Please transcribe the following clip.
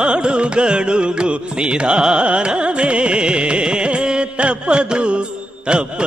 అడుగడుగు నిదానమే తప్పదు తప్ప.